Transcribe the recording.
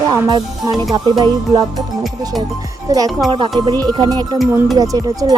আমার মানে বাপের বাড়ির ব্লগটা তোমাদের সাথে শেয়ার করি। তো দেখো আমার বাপের বাড়ির এখানে একটা মন্দির আছে, এটা হচ্ছে।